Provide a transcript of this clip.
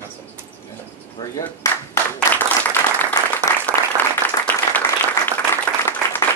Yeah, very good.